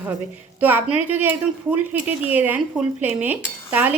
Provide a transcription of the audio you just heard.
হবে। তো আপনারা যদি একদম ফুল হিটে দিয়ে দেন, ফুল ফ্লেমে, তাহলে